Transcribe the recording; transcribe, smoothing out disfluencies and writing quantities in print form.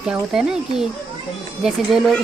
क्या होता है ना कि जैसे जो लोग।